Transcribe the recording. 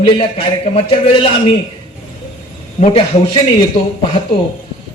जमलेल्या कार्यक्रमाच्या वेळेला आम्ही मोठ्या हौशेने येतो, पाहतो.